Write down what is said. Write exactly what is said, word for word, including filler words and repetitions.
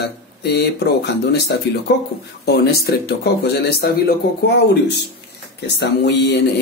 Eh, provocando un estafilococo o un estreptococo, es el estafilococo aureus, que está muy en,